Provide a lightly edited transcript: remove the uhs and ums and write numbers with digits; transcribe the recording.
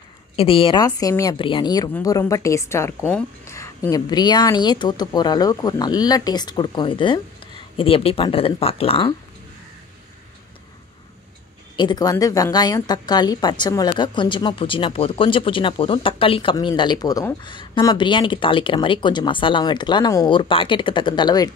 இது எறா சேமியா பிரியாணி ரொம்ப ரொம்ப டேஸ்ட்டாக இருக்கும். நீங்கள் பிரியாணியே தோற்று போகிற அளவுக்கு ஒரு நல்ல டேஸ்ட் கொடுக்கும் இது. இது எப்படி பண்ணுறதுன்னு பார்க்கலாம். இதுக்கு வந்து வெங்காயம், தக்காளி, பச்சை மிளகா, கொஞ்சமாக புதினா போதும். கொஞ்சம் புதினா போதும். தக்காளி கம்மி இருந்தாலே போதும். நம்ம பிரியாணிக்கு தாளிக்கிற மாதிரி கொஞ்சம் மசாலாவும் எடுத்துக்கலாம். நம்ம ஒரு பாக்கெட்டுக்கு தகுந்த அளவு.